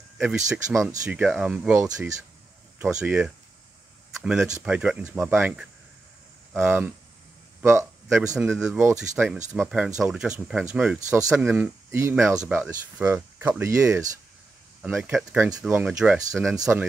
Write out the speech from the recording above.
Every 6 months you get royalties twice a year. I mean, they just paid directly into my bank. But they were sending the royalty statements to my parents' old address when my parents moved. So I was sending them emails about this for a couple of years, and they kept going to the wrong address. And then suddenly